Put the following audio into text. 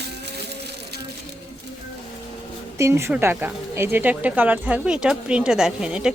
300 টাকা। এই যেটা একটা কালার থাকবে, এটা প্রিন্টটা দেখেন, এটা।